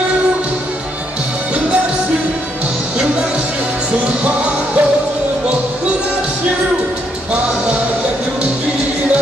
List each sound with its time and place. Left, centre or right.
4.2 s music: right